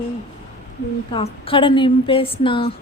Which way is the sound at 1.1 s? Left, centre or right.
Left.